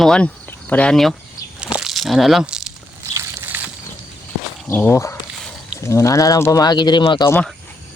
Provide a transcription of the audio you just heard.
Punuan. Parehan niyo. Ana lang. Oh. Ingon ana lang pamaagi diri, mga kauma.